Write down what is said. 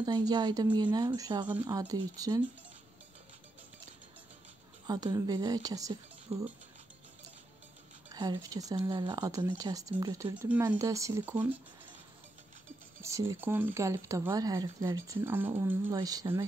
Yaydım yenə uşağın adı üçün. Adını belə kəsib bu hərf kəsənlərlə adını kəsdim, götürdüm. Məndə silikon qəlib də var hərflər üçün, amma onunla işləmək.